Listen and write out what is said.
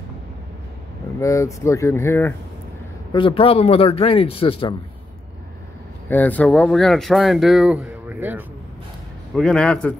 And let's look in here. There's a problem with our drainage system. And so what we're going to try and do over here, we're going to have to